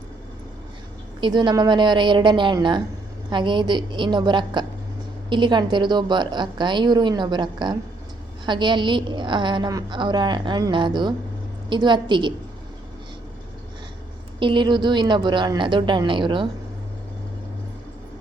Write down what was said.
ಇದು ನಮ್ಮ ಮನೆಯವರ ಎರಡನೇ ಅಣ್ಣ, ಹಾಗೆ ಇದು ಇನ್ನೊಬ್ಬರ ಅಕ್ಕ. ಇಲ್ಲಿ ಕಾಣ್ತಿರೋದು ಒಬ್ಬ ಅಕ್ಕ, ಇವರು ಇನ್ನೊಬ್ಬರ ಅಕ್ಕ. ಹಾಗೆ ಅಲ್ಲಿ ನಮ್ಮ ಅವರ ಅಣ್ಣ ಅದು. ಇದು ಅತ್ತಿಗೆ. ಇಲ್ಲಿರುವುದು ಇನ್ನೊಬ್ಬರು ಅಣ್ಣ, ದೊಡ್ಡ ಅಣ್ಣ ಇವರು.